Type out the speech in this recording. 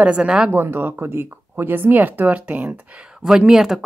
Ezen elgondolkodik, hogy ez miért történt, vagy miért.